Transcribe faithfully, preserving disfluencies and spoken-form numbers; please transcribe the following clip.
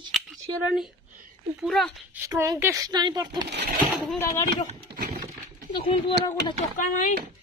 କିଛି ହେଲାନି। ପୁରା ଷ୍ଟ୍ରଙ୍ଗେଷ୍ଟ ଜାଣିପାରୁଥିବେ ଭଙ୍ଗା ଗାଡ଼ିର। ଦେଖନ୍ତୁ, ଏଟା ଗୋଟେ ଚକା ନାହିଁ।